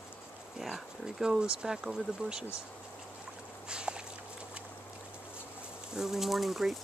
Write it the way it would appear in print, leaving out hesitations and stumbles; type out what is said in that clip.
Yeah, there he goes back over the bushes. Early morning great